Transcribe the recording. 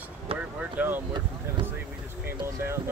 We're dumb. We're from Tennessee. We just came on down.